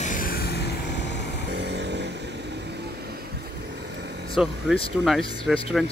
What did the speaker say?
So reach to nice restaurant.